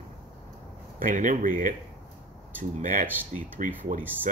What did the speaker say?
Painted in red to match the 347.